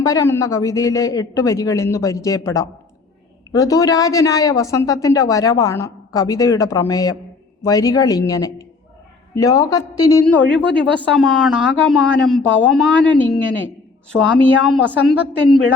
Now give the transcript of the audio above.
വിളംബരം എന്ന കവിതയിലെ 8 വരികൾ ഇന്ന് പരിചയപ്പെടാം. ഋതുരാജനായ വസന്തത്തിന്റെ വരവാണ് കവിതയുടെ പ്രമേയം. വരികൾ ഇങ്ങനെ: ലോകത്തിനിന്നൊഴിവു ദിവസമാണാകമാനം പവമാനനിങ്ങനെ, സ്വാമിയാം വസന്തത്തിൻ.